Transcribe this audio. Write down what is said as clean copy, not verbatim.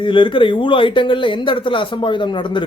இதில் இருக்கிற இவ்வளோ ஐட்டங்களில் எந்த இடத்துல அசம்பாவிதம் நடந்திருக்கு?